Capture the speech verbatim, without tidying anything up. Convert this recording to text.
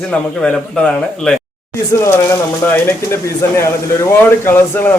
നമുക്ക് വിലപ്പെട്ടതാണ്, അല്ലേ? പീസ് എന്ന് പറയുന്നത് നമ്മുടെ ഐനക്കിന്റെ പീസ് തന്നെയാണ്. ഇതിൽ ഒരുപാട് കളേഴ്സുകൾ.